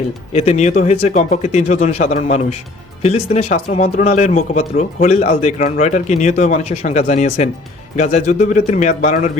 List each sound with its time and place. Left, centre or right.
0.3 s speech: left